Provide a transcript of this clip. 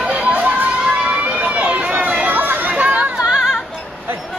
不好意思啊。